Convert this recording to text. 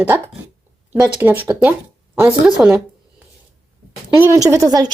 Tak? Beczki na przykład, nie? One są zasłony. Nie wiem, czy wy to zaliczycie.